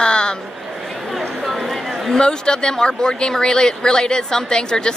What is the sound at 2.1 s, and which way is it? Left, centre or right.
Speech, centre.